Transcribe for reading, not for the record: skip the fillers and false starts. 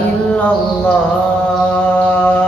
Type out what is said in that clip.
Illallah.